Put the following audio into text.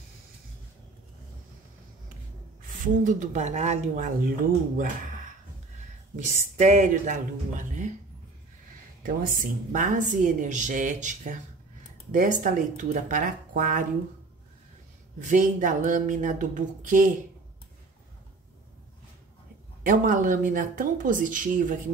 Fundo do baralho, a lua. Mistério da lua, né? Então, assim, base energética desta leitura para Aquário vem da lâmina do buquê. É uma lâmina tão positiva que